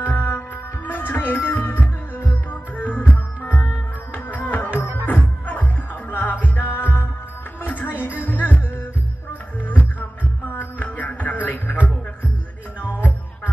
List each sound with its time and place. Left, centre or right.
0.0 s music: left
9.9 s music: left
12.8 s music: left